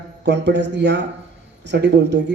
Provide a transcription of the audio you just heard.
कॉन्फिडन्सनी यासाठी बोलतोय की.